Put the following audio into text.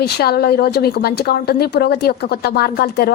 విషయాలలో ఈ రోజు మీకు మంచిగా ఉంటుంది. పురోగతి యొక్క కొత్త మార్గాలు.